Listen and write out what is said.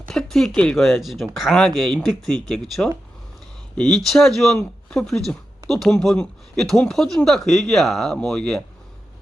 팩트 있게 읽어야지 좀 강하게 임팩트 있게, 그쵸? 2차 지원 포퓰리즘 또 돈 퍼준다 그 얘기야. 뭐 이게.